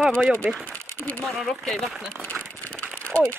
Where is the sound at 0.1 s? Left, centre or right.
Centre.